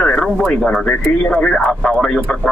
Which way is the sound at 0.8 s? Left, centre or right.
Centre.